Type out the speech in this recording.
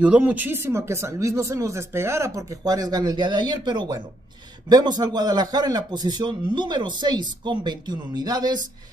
Ayudó muchísimo a que San Luis no se nos despegara porque Juárez gana el día de ayer, pero bueno. Vemos al Guadalajara en la posición número 6 con 21 unidades.